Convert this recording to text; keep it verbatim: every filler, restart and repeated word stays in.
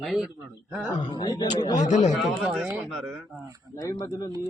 అయితేలే. చేసుకుంటున్నారు. లైవ్ మధ్యలో.